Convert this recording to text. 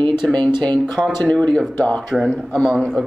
Need to maintain continuity of doctrine among a